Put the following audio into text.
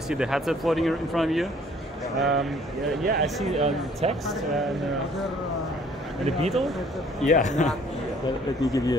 See the headset floating in front of you? Yeah, I see text and a beetle. Yeah. Let me give you.